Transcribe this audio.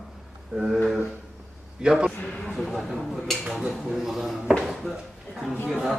Yapı Zaten o kadar fazla korumadan da kırmızıya daha.